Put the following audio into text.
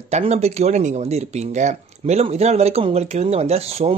தன்னம்பிக்கையோடு நீங்கள் வந்து இருப்பீங்க. மேலும் இதனால் வரைக்கும் உங்களுக்கு இருந்து வந்த